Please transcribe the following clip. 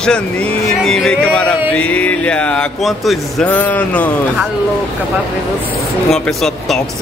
Janine, vê que maravilha! Quantos anos! Tá louca pra ver você. Uma pessoa tóxica.